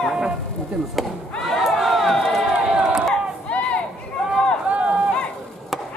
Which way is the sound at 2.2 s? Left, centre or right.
Centre.